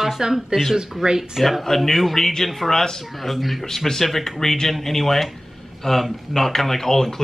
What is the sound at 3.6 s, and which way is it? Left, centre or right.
Speech, centre.